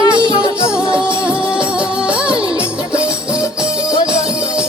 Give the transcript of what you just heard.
নিয়ে যায়।